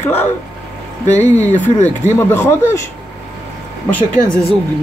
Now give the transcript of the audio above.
כלל, והיא אפילו הקדימה בחודש, מה שכן זה זוג.